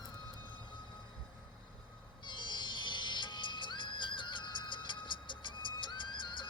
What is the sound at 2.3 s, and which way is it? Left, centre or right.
Music, left.